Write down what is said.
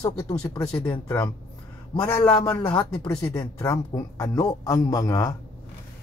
Itong si President Trump, malalaman lahat ni President Trump kung ano ang mga